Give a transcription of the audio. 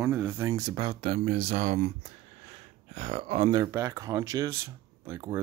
One of the things about them is on their back haunches, like where